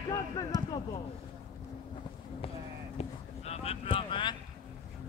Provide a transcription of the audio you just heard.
Kasper za tobą! Prawe, prawe.